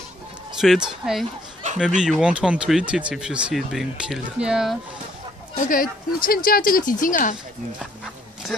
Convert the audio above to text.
Sweet. Hey. Maybe you won't want to eat it if you see it being killed. Yeah. OK，你称价这个几斤啊？